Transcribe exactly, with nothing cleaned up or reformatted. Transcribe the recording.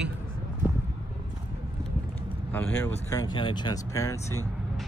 I'm here with Kern County Transparency.